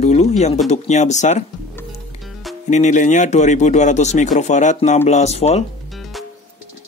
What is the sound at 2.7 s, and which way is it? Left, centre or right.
Speech, left.